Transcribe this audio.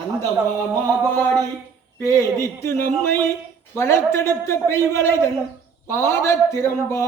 அந்த மாமாபாடி பேதித்து நம்மை வளர்த்தெடுத்த பெய்வளைதன் பாதத்திரம்பா.